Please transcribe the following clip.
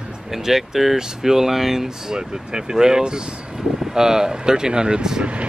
Injectors, fuel lines. What, the 1050 rails, 1300s.